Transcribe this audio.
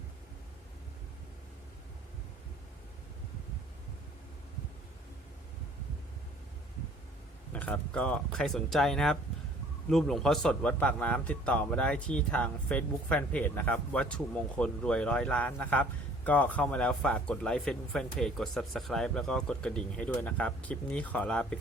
นะครับ ก็ใครสนใจนะครับ รูปหลวงพ่อสดวัดปากน้ำติดต่อมาได้ที่ทาง Facebook Fanpage นะครับ วัตถุมงคลรวยร้อยล้านนะครับ ก็เข้ามาแล้วฝากกดไลค์ Facebook Fanpage กด Subscribe แล้วก็กดกระดิ่งให้ด้วยนะครับ คลิปนี้ขอลาไป